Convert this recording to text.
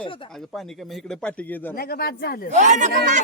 अगं पाणी कमी, इकडे पाठी घे जरा. नग बाद झालं.